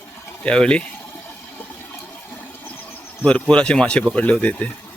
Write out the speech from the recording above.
त्यावेळी भरपूर असे मासे पकडले होते इथे.